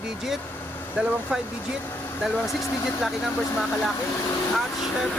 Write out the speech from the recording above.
Digit, dalawang 5 digit, dalawang 6 digit lucky numbers, mga kalaki. At syempre,